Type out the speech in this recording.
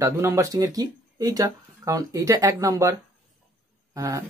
2 number স্ট্রিংয়ের কি এইটা, কারণ এইটা 1 নাম্বার।